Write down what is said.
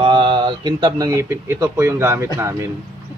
Kintab ng ngipin, ito po yung gamit namin.